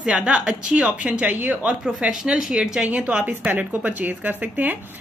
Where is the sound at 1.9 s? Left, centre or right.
Centre; by 4.7 s right.